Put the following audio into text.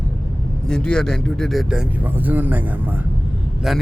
မြင်တွေ့ရတဲ့တိုးတက်တဲ့တိုင်းပြည်မှာဦးဇင်းတို့နိုင်ငံမှာလမ်း။